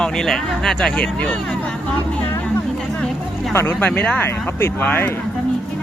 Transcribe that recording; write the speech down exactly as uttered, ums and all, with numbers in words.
อกนี่แหละ น่าจะเห็นอยู่ ฝั่งนู้นไปไม่ได้เขาปิดไว้ จะมีที่